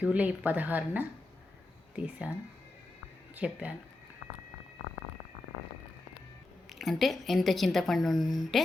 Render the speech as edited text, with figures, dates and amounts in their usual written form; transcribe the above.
July 16న తీశాను, చెప్పాను. అంటే ఎంత చింతపండు ఉంటే.